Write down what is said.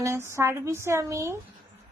সার্ভিসে আমি।